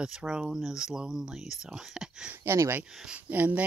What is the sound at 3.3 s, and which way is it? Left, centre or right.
Speech, right.